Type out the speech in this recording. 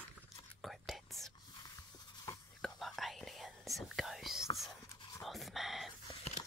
Cryptids. You've got like aliens and ghosts and Mothman.